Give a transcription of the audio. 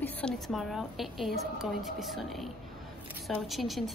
Be sunny tomorrow. It is going to be sunny. So chin chin to